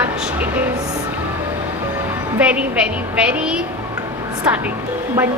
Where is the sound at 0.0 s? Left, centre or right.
Centre.